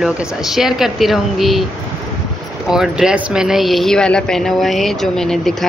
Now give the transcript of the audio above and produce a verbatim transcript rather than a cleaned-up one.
लोगों के साथ शेयर करती रहूँगी। और ड्रेस मैंने यही वाला पहना हुआ है जो मैंने दिखा।